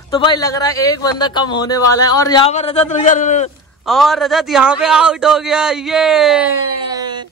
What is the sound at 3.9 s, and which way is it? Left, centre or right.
Speech, centre.